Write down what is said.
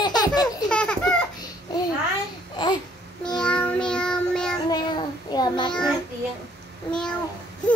Mèo mèo mèo mèo. Rửa mặt. Mèo.